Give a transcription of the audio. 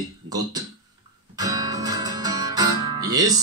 Gott. Yesu.